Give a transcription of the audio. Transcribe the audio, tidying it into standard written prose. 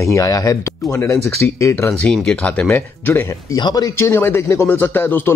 नहीं आया है। 268 रन ही इनके खाते में जुड़े हैं। यहां पर एक चेंज हमें देखने को मिल सकता है दोस्तों।